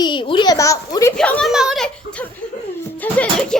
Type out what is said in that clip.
우리 평화 마을에 잠시만 이렇게.